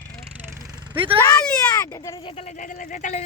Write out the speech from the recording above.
મિત્રો.